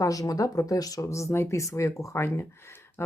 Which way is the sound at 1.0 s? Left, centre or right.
Left.